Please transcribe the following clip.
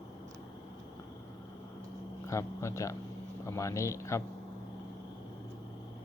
ครับก็จะประมาณนี้ครับ